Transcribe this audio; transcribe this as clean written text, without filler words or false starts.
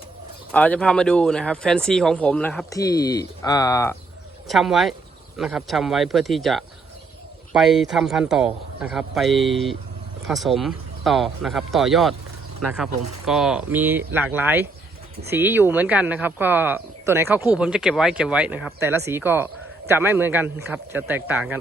จะพามาดูนะครับแฟนซีของผมนะครับที่ ชำไว้นะครับชำไว้เพื่อที่จะ ไปทำพันธุ์ต่อนะครับ ไป ผสมต่อนะครับ ต่อยอดนะครับผมก็มีหลากหลาย สีอยู่เหมือนกันนะครับ ก็ตัวไหนเข้าคู่ผมจะเก็บไว้เก็บไว้นะครับ แต่ละสีก็จะไม่เหมือนกันครับจะแตกต่างกัน